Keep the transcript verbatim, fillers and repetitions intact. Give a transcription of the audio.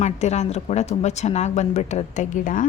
ಮಾಡ್ತೀರಾ ಅಂದರೂ ಕೂಡ ತುಂಬ ಚೆನ್ನಾಗಿ ಬಂದುಬಿಟ್ಟಿರುತ್ತೆ ಗಿಡ.